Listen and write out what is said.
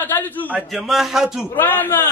Ajamahatu. Rahma.